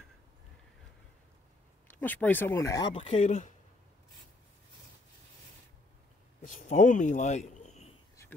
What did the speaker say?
I'm gonna spray something on the applicator. It's foamy, like. You can